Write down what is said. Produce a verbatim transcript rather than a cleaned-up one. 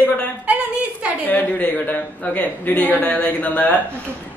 ആയിക്കോട്ടെ. അല്ല, നീ സ്റ്റാർട്ട് ചെയ്തോ. ഡ്യൂട്ടി ആയിക്കോട്ടെ. ഓക്കെ, ഡ്യൂട്ടി ആയിക്കോട്ടെ, അതായിരിക്കും നന്നാ.